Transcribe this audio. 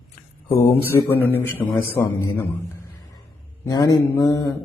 ഓം ശ്രീ പൊന്നുണ്ണി വിഷ്ണുമായ സ്വാമിനെ നമഃ. ഞാൻ ഇന്ന്